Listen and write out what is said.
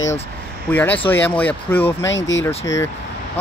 We are SIMI approved main dealers here.